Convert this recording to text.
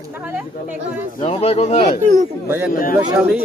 জামাল ভাই কোথায়? ভাইয়া।